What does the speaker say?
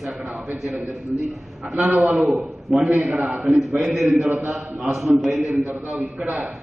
అక్కడ అఫెక్ట్ చేయడం జరుగుతుంది. అట్లానే వాళ్ళు మొన్నే ఇక్కడ అక్కడి నుంచి బయలుదేరిన తర్వాత, లాస్ట్ మంత్ బయలుదేరిన తర్వాత ఇక్కడ.